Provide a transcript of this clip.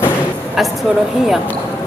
Astrología.